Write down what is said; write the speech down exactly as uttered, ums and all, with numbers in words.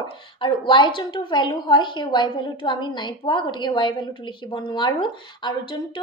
আৰু ৱাই যোনটো ভেলু হয়, সেই ৱাই ভেলুটো আমি নাই পোৱা, গতিকে ৱাই ভেলুটো লিখিব নোৱাৰোঁ। আৰু যোনটো।